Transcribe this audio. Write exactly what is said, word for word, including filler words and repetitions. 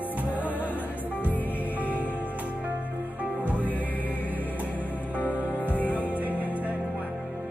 I'll take the third one.